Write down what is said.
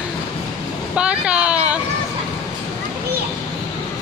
Пока!